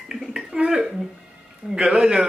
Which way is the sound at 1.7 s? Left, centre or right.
Centre.